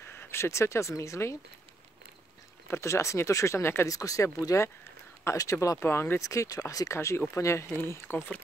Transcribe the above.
Všetci odtiaľ zmizli, pretože asi netušili, že tam nejaká diskusia bude a ešte bola po anglicky, čo asi každý úplne není komfortný.